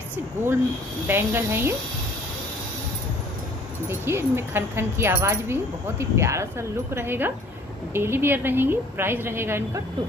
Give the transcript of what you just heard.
Gold bangle है ये। देखिए इनमें खन खन की आवाज़ भी है, बहुत ही प्यारा सा लुक रहेगा, डेली वियर रहेंगी। प्राइस रहेगा इनका 2।